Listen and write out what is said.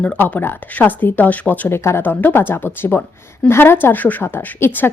অপরাধ, শাস্তি 10 বছরের কারাদণ্ড বা যাবজ্জীবন। ধারা 427, ইচ্ছা।